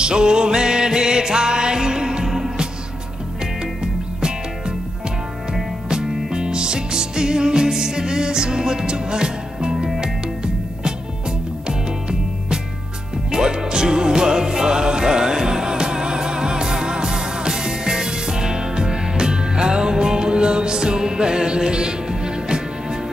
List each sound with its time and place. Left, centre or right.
0.0 s music: centre
3.8 s music: centre